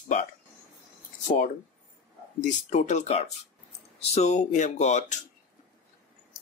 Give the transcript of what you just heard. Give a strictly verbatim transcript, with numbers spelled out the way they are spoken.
Bar for this total curve. So we have got.